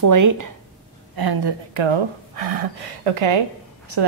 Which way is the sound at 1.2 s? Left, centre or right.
Right.